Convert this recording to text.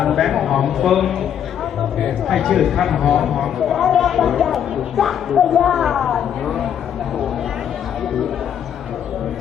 แบงค์หอมเฟิง ให้ชื่อท่านหอมหอม จักรยาน